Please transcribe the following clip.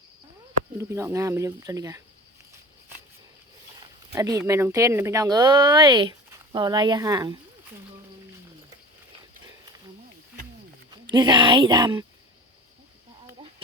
ดูพี่น้องงามไปเลยตอนนี้กะ อดีตแม่น้องเทนนะพี่น้องเอ้ยเว้าระยะห่าง นี่ได้ดำ